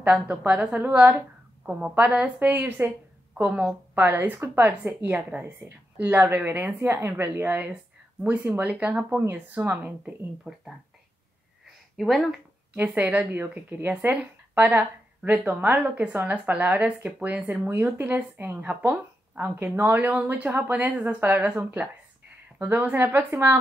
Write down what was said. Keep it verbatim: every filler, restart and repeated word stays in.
Tanto para saludar, como para despedirse, como para disculparse y agradecer. La reverencia en realidad es muy simbólica en Japón y es sumamente importante. Y bueno, este era el video que quería hacer para retomar lo que son las palabras que pueden ser muy útiles en Japón. Aunque no hablemos mucho japonés, esas palabras son claves. Nos vemos en la próxima.